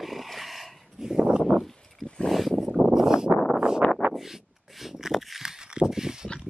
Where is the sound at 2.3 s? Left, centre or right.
Centre.